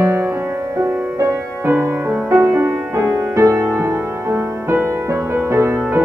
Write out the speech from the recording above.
(no speech)